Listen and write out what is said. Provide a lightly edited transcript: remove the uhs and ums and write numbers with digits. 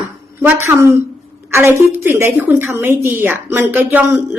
ว่าทำอะไรที่สิ่งใดที่คุณทำไม่ดีอ่ะ มันก็ย่อม